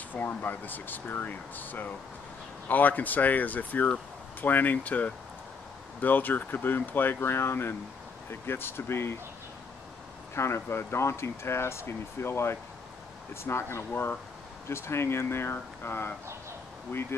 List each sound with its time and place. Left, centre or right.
0.1 s speech: left
10.3 s speech: left